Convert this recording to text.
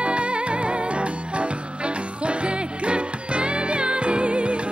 Ախ, օգնե գտնեմ յարի։